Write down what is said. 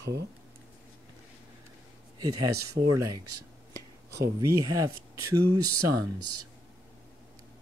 خب، it has four legs. خب، we have two sons.